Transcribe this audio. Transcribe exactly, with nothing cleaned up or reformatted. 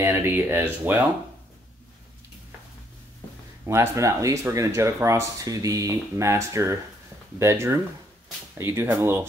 Vanity as well. Last but not least, we're gonna jet across to the master bedroom. You do have a little